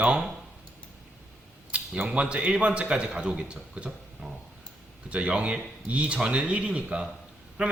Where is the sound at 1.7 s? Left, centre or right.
Right.